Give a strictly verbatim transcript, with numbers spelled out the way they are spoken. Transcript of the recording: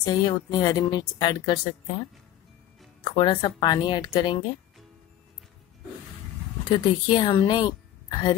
चाहिए उतनी हरी मिर्च ऐड कर सकते हैं। थोड़ा सा पानी ऐड करेंगे। तो देखिए हमने हरी।